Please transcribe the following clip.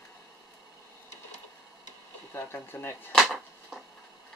Kita akan connect.